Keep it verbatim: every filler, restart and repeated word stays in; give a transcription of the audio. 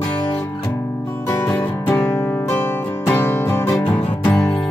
(no speech)